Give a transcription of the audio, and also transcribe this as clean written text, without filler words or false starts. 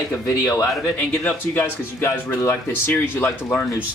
Make a video out of it and get it up to you guys because you guys really like this series. You like to learn new